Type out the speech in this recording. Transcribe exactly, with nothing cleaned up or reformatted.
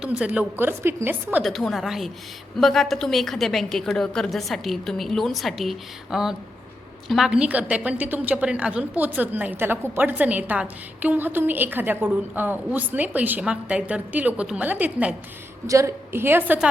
तुमचं लवकरच फिटनेस मदत होणार आहे. बघा, आता तुम्ही एखाद्या बँकेकडं कर्जासाठी, तुम्ही लोनसाठी मागणी करताय, पण ते तुमच्यापर्यंत अजून पोचत नाही, त्याला खूप अडचण येतात किंवा तुम्ही एखाद्याकडून उसने पैसे मागताय तर ती लोकं तुम्हाला देत नाहीत. जर हे असं चालू.